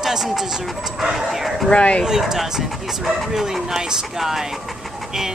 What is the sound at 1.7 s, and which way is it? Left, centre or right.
Speech, left.